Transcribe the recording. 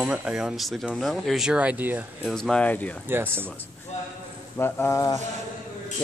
I honestly don't know. It was your idea. It was my idea. Yes, it was. But,